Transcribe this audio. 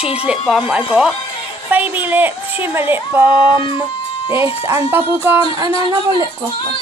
Cheese lip balm I got. Baby lip, shimmer lip balm, this, and bubble gum, and another lip gloss.